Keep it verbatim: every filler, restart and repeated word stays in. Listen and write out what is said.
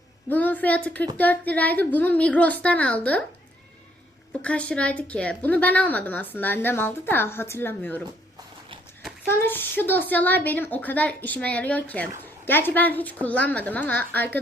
Bunun fiyatı kırk dört liraydı. Bunu Migros'tan aldım. Bu kaç liraydı ki? Bunu ben almadım aslında. Annem aldı da hatırlamıyorum. Sonra şu dosyalar benim o kadar işime yarıyor ki. Gerçi ben hiç kullanmadım ama